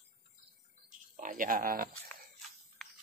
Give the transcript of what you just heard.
Supaya.